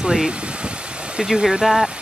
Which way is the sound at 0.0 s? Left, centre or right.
Right.